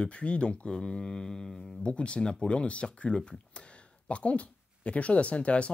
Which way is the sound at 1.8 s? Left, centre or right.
Left.